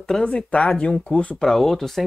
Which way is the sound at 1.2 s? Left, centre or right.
Left.